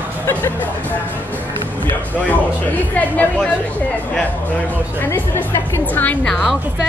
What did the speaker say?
No emotion. You said no emotion. Yeah, no emotion. And this is the second time now. The first